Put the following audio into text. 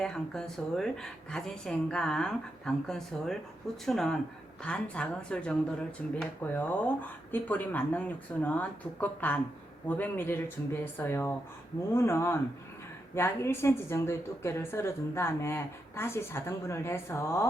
한 큰술, 다진 생강 반 큰술, 후추는 반 작은술 정도를 준비했고요. 디포리 만능 육수는 2컵 반 500ml를 준비했어요. 무는 약 1cm 정도의 두께를 썰어준 다음에 다시 4등분을 해서